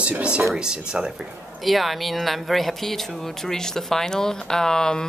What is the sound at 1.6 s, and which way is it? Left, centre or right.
Speech, centre.